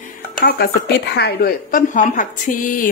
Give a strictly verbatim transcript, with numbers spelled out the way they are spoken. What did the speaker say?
เฮาก็สิปิดท้ายด้วยต้นหอมผักชี